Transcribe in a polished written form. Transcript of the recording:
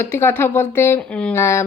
সত্যি কথা বলতে।